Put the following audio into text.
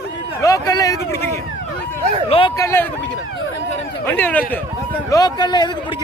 லோக்கல்ல எதுக்கு பிடிக்கிறீங்க? லோக்கல்ல எதுக்கு பிடிக்கிறீங்க? வண்டியை நிறுத்து. லோக்கல்ல எதுக்கு பிடிக்கிறீங்க?